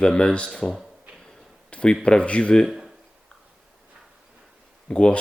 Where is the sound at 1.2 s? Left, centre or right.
Left.